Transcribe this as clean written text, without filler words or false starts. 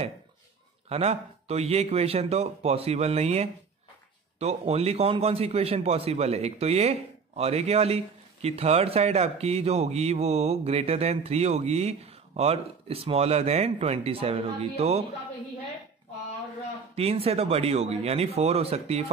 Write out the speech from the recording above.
है ना। तो ये इक्वेशन तो पॉसिबल नहीं है। तो ओनली कौन कौन सी इक्वेशन पॉसिबल है, एक तो ये और एक ये वाली कि थर्ड साइड आपकी जो होगी वो ग्रेटर देन 3 होगी और स्मॉलर देन 27 होगी। तो 3 से तो बड़ी होगी, यानी 4 हो सकती है।